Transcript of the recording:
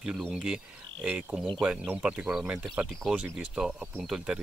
Più lunghi e comunque non particolarmente faticosi, visto appunto il territorio.